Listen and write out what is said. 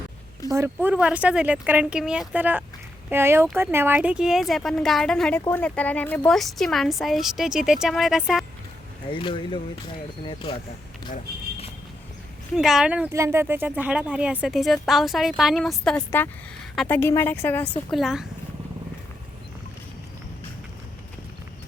भरपूर वर्षा झालेत, कारण की मी तर येवकत नाही, वाढे की येच आहे, पण गार्डन हडे कोण येतात आणि आम्ही बसची माणसं, एसटीची, त्याच्यामुळे कसा इलो इलो मित्राकडसून येतो आता जरा. गार्डन उठल्यानंतर त्याच्यात झाडं भारी असतात, त्याच्यात पावसाळी पाणी मस्त असता. आता गिमाड्याक सगळा सुकला.